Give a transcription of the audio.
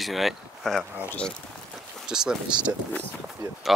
Mate. Hang on, I'll just let me step. Yeah.